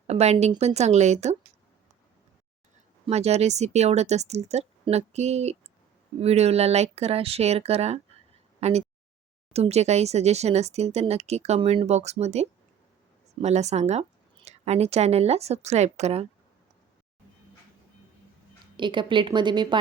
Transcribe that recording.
Binding पण चांगलं येतं. माझ्या रेसिपी आवडत असतील तर नक्की व्हिडिओला लाईक करा, शेअर करा आणि तुमचे काही सजेशन असतील तर नक्की कमेंट बॉक्समध्ये मला सांगा आणि चॅनलला सबस्क्राईब करा. एका प्लेटमध्ये मी